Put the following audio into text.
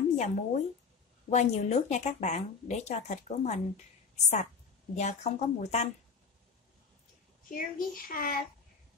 Và muối qua nhiều nước nha các bạn, để cho thịt của mình sạch và không có mùi tanh. Here we have.